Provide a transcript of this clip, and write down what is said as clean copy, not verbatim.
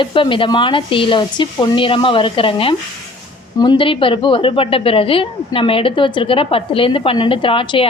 அடுப்பை மிதமான தீயில வச்சு பொன்னிறமாக வறுக்கிறேங்க. முந்திரி பருப்பு வறுபட்ட பிறகு நம்ம எடுத்து வச்சுருக்கிற 10லேருந்து 12 திராட்சையை.